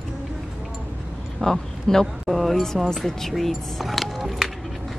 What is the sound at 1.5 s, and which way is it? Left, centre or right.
Speech, centre.